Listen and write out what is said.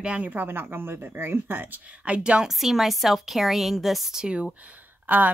Down, you're probably not going to move it very much. I don't see myself carrying this to